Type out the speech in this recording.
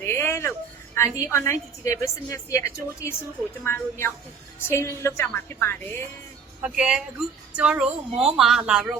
တယ်လို့ဒီ online digital business ရဲ့အကျိုးကျေးဇူးကိုကျမတို့မြောက်အခု sharing လုပ်ကြမှာဖြစ်ပါတယ် ဟုတ်ကဲ့အခုကျမတို့mall မှာလာပြီးတော့။